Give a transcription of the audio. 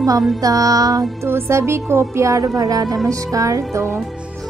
ममता, तो सभी को प्यार भरा नमस्कार। तो।